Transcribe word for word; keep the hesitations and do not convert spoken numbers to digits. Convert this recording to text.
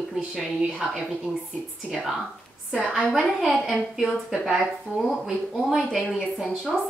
Quickly show you how everything sits together. So I went ahead and filled the bag full with all my daily essentials.